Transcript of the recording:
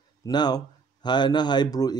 Now, na Hebrew.